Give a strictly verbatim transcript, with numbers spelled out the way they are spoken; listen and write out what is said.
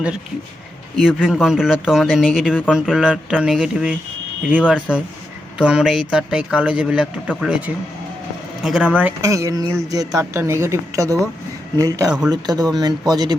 আমাদের UPM controller, তো আমাদের নেগেটিভ কন্ট্রোলারটা নেগেটিভে রিভার্স হয়। তো আমরা এই তারটাই কালো যে ব্ল্যাক ট্যাপটা খুলেছি, এখানে আমরা এর নীল যে তারটা নেগেটিভটা দেবো, নীলটা হলুদটা দেবো মেন পজিটিভ।